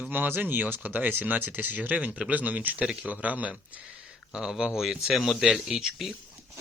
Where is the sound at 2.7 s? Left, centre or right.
Centre.